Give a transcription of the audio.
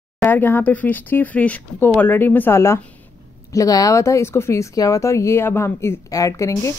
यार यहाँ पे फ़िश थी, फ़िश को ऑलरेडी मसाला लगाया हुआ था, इसको फ्रीज़ किया हुआ था और ये अब हम ऐड करेंगे।